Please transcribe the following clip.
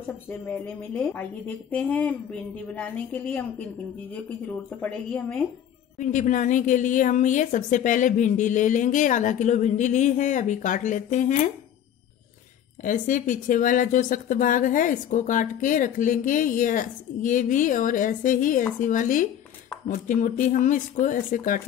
सबसे पहले मिले। आइए देखते हैं भिंडी बनाने के लिए हम किन किन चीज़ों की ज़रूरत पड़ेगी हमें। भिंडी बनाने के लिए हम ये सबसे पहले भिंडी ले लेंगे। आधा किलो भिंडी ली है, अभी काट लेते हैं। ऐसे पीछे वाला जो सख्त भाग है इसको काट के रख लेंगे। ये भी और ऐसे ही ऐसी वाली मोटी मोटी हम इसको ऐसे काट।